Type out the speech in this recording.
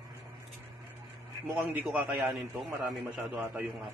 Mukhang hindi ko kakayanin to. Marami masyado ata yung